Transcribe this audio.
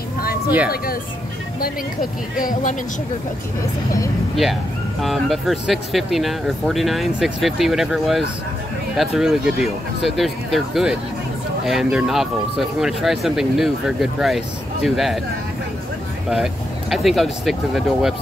Time. So it's like a lemon cookie, lemon sugar cookie, basically. Yeah. But for $6.59 or $49, $6.50, whatever it was, that's a really good deal. So they're good and they're novel. So if you want to try something new for a good price, do that. But I think I'll just stick to the Dole Whips.